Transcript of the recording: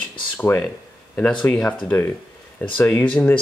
squared. And that's what you have to do. And so using this